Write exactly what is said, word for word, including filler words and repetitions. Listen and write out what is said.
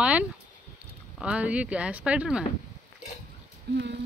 और ये क्या है, स्पाइडरमैन।